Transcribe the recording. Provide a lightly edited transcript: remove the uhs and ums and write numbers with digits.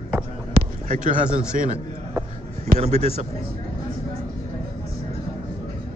Hector hasn't seen it. He's gonna be disappointed.